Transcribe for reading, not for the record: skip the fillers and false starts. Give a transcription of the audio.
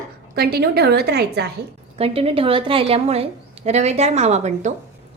Continue ढवळत राहायचं आहे. Continue ढवळत राहिल्यामुळे रवेदार मावा बनतो.